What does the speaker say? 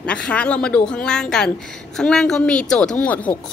นะคะ เรามาดูข้างล่างกัน ข้างล่างเขามีโจทย์ทั้งหมด 6